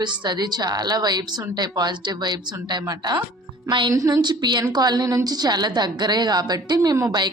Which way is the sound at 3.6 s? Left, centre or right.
Right.